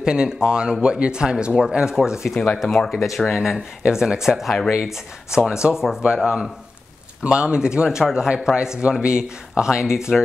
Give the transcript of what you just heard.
Dependent on what your time is worth, and of course a few things like the market that you're in and if it's going to accept high rates, so on and so forth. But by all means, if you want to charge a high price, if you want to be a high-end detailer,